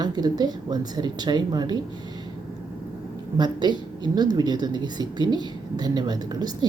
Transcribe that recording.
ಚೆನ್ನಾಗಿರುತ್ತೆ, ಒಂದು ಸಾರಿ ಟ್ರೈ ಮಾಡಿ. ಮತ್ತೆ ಇನ್ನೊಂದು ವಿಡಿಯೋದೊಂದಿಗೆ ಸಿಗ್ತೀನಿ. ಧನ್ಯವಾದಗಳು ಸ್ನೇಹಿತರೆ.